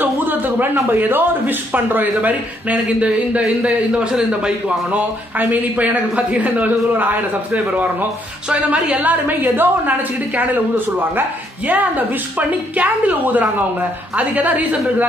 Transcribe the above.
ஊதுறதுக்கு முன்னாடி நம்ம ஏதோ ஒரு விஷ் பண்றோம். இந்த மாதிரி நான் எனக்கு இந்த இந்த இந்த இந்த வருஷத்துல இந்த பைக் வாங்கணும், ஐ மீன் இப்போ எனக்கு பார்த்தீங்கன்னா இந்த வருஷத்துல ஒரு 1000 சப்ஸ்கிரைபர் வரணும். ஸோ இந்த மாதிரி எல்லாருமே ஏதோ ஒன்று நினச்சிக்கிட்டு கேண்டில் ஊத சொல்லுவாங்க. ஏன் அந்த விஷ் பண்ணி கேண்டில் ஊதுறாங்க அவங்க? அதுக்கு ஏதாவது ரீசன் இருக்குதா?